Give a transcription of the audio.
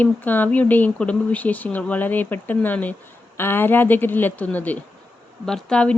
കാവ്യയുടെയും കുടുംബവിശേഷങ്ങൾ വളരെ പെട്ടെന്നാണ് ആരാധകരിലെത്തുന്നത്. ഭർത്താവിനും.